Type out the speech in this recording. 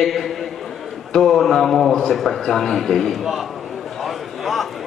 एक दो नामों से पहचानी गई।